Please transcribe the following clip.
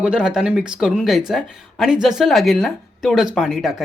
अगोदर हाताने मिक्स करून घ्यायचं आहे आणि जसं लागेल ना तेवढंच पाणी टाकायचं.